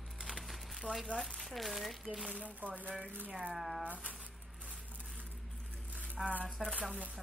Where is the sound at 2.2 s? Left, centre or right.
Right.